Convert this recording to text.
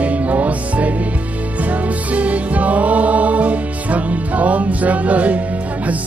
我死。就算我曾淌着淚，吞。